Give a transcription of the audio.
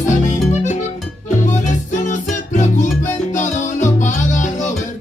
A mí. Por eso no se preocupen, todo lo paga Roberto.